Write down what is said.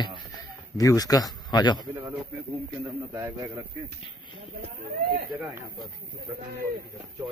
View उसका। आ जाओ। अभी लगा लो अपने रूम के अंदर हमने बैग वैग रख के, तो एक जगह है यहाँ पर।